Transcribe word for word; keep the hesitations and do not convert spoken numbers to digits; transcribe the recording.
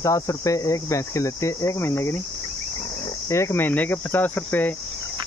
पचास रुपये एक भैंस के लेती है, एक महीने के नहीं, एक महीने के पचास रुपये।